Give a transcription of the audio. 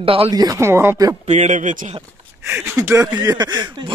डाल दिया वहां पे, पेड़ है बेचारा डर गया।